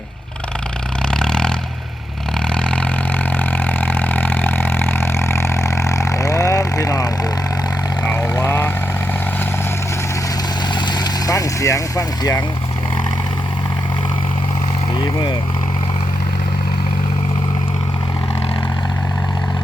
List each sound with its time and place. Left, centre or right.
1.1 s vehicle: centre
2.6 s vehicle: centre
3.3 s vehicle: left
8.4 s vehicle: left
10.8 s vehicle: left
14.9 s vehicle: left